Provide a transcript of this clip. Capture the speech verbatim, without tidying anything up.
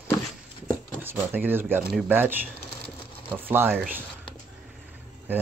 That's what I think it is. We got a new batch of flyers.